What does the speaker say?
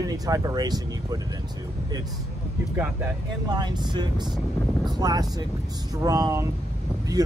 Any type of racing you put it into. You've got that inline six, classic, strong, beautiful.